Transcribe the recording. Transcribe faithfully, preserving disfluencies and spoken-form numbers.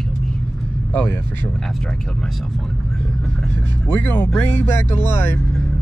Kill me. Oh yeah, for sure. After I killed myself on it. We're gonna bring you back to life.